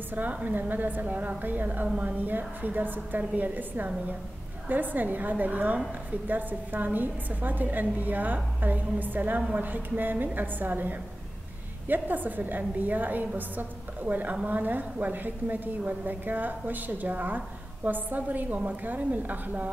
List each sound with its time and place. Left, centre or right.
0.1 s a woman's voice: right